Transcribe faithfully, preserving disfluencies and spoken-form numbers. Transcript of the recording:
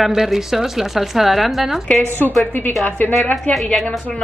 Cranberry sauce, la salsa de arándano, que es súper típica de Acción de Gracias, y ya que nosotros